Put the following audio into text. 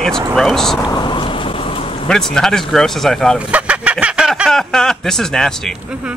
It's gross, but it's not as gross as I thought it was going to be. This is nasty.